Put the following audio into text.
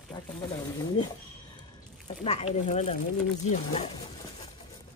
Bác bắt đầu đi. Bác đại đây bắt đầu nó đi rửa lại.